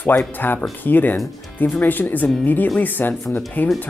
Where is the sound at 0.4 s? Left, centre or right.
Left.